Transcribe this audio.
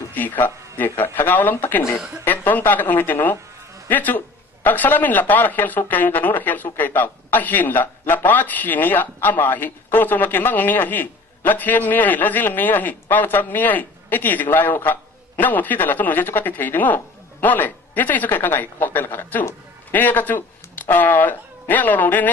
Ti kha, zia kha thagau lam tak in le etton tak in um hi tin u. Zia chu taksa lam in la pa a khel suk kei, la nu a khel suk kei tau. Ahinla, la pa thi ni ah ama hi kochuam ah kimang mi ahi, la thiam mi ahi, la zil mi ahi, pauchap mi ahi, i ti zik lai u kha, nang u thi ta la chun u zia chu ka ti thei ding u. Maw le, zia chu i chu kei ka ngai khawk tel kha chu. Zia ka chu, nêk lo lo ding.